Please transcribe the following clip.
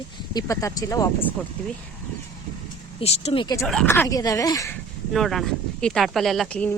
26 ಚೀಲ ವಾಪಸ್ ಕೊಡ್ತೀವಿ. ಇಷ್ಟು ಮೆಕ್ಕೆಜೋಳ ಆಗಿದ್ದಾವೆ. ನೋಡೋಣ, ಈ ತಾಟ್ಪಲ್ಲೆಲ್ಲ ಕ್ಲೀನ್.